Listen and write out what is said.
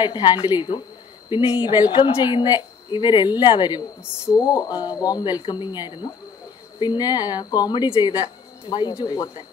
ആയിട്ട് ഹാൻഡിൽ ചെയ്തു. പിന്നെ ഈ welcome ചെയ്യുന്ന ഇവരെല്ലാവരും so warm welcoming ആയിരുന്നു. പിന്നെ കോമഡി ചെയ്ത ബൈജു പോത്തൻ.